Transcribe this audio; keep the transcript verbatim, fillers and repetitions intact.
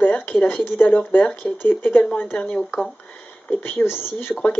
Qui est la fille d'Ida Lorber, qui a été également internée au camp. Et puis aussi, je crois.